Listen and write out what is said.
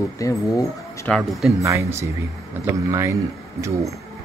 होते हैं वो स्टार्ट होते हैं 9 से भी, मतलब 9 जो।